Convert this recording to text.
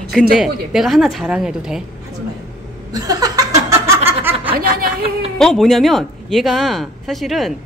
근데 내가 하나 자랑해도 돼? 하지 마요. 아니, 해. 뭐냐면 얘가 사실은.